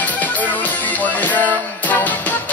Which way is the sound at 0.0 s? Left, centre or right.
Left.